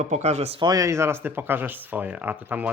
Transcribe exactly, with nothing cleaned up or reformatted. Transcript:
Pokażę swoje i zaraz ty pokażesz swoje. A ty tam.